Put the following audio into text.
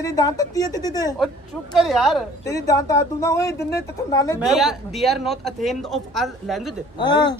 तेरी दांत तत्ती है तेरी ते। ओ चुप कर यार। तेरी दांत आदू ना ओए दिन्ने ते नाले। They are not ashamed of our language. हाँ।